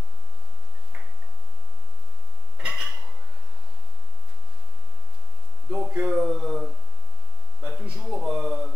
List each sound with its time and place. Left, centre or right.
2.7 s dishes: centre
5.7 s speech: centre
6.0 s speech: centre